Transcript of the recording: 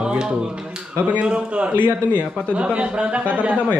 Gitu. Aku pengen lihat ini apa tuh Jepang rata-rata sama ya?